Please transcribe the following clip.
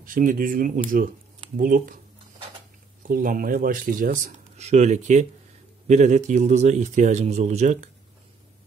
Şimdi düzgün ucu bulup kullanmaya başlayacağız. Şöyle ki bir adet yıldıza ihtiyacımız olacak.